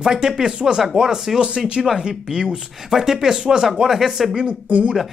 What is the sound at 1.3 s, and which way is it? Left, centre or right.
Speech, right.